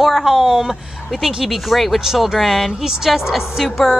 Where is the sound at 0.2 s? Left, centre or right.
Centre.